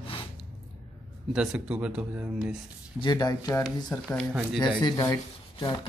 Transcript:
10 अक्टूबर 2019। ये diet chart भी sir का है? हाँ जी, जैसे डाइट चार्ट।